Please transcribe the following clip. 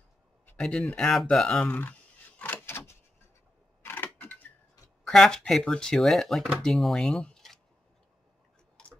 I didn't add the craft paper to it like a dingling.